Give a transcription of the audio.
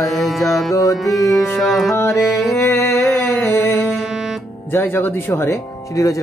জগদীশ হরে, জয় জগদীশ হরে, সেটি রয়েছে।